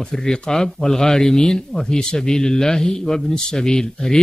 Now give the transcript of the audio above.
وفي الرقاب والغارمين وفي سبيل الله وابن السبيل.